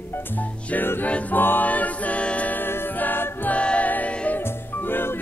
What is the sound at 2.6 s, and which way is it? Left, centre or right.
Music, left.